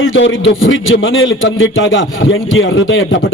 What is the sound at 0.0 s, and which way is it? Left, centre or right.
A man's voice, left.